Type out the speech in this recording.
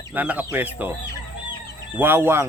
Na nakapwesto. Wawang.